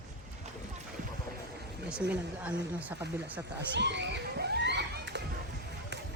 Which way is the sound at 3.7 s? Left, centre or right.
Right.